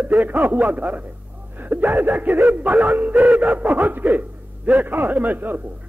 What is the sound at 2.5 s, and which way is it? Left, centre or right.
A man's voice, right.